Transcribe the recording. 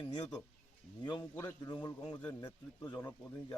নিয়ম করে তৃণমূল কংগ্রেসের নেতৃত্ব জনপ্রতিনিধি।